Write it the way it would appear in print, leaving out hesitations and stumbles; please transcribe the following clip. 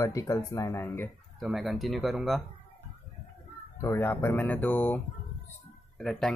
Verticals line आएंगे। तो मैं कंटिन्यू करूँगा। तो यहाँ पर मैंने दो रेक्टेंगल।